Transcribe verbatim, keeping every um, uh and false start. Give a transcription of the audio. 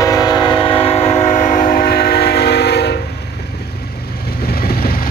(no speech)